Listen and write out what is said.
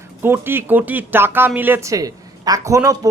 কোটি কোটি টাকা মিলেছে। এখনও।